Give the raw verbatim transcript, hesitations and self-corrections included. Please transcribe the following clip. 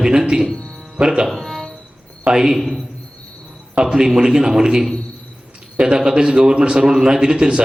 विनंती बरं का, आई आपली मुलगी ना मुलगी यदा कदाचित गव्हर्नमेंट सर्वंट नाही दिली तरी चालेल.